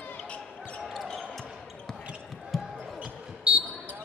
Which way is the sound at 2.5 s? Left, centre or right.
Centre.